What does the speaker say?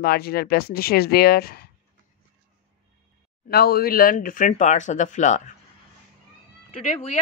Marginal placentation is there. Now we will learn different parts of the flower. Today we